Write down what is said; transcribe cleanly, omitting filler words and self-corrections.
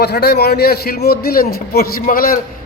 কথাটাই মাননীয় শিলমোহর দিলেন যে পশ্চিমবাংলার।